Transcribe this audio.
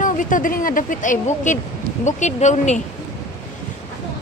Bitaw diri nga dapit ay bukid. Bukid daw ni.